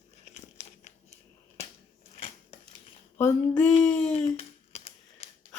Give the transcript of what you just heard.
안 돼.